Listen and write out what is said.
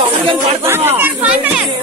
కొడతావా?